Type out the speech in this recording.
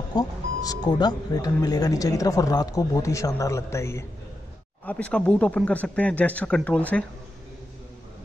आपको Skoda return मिलेगा नीचे की तरफ, और रात को बहुत ही शानदार लगता है ये। आप इसका बूट ओपन कर सकते हैं जेस्चर कंट्रोल से।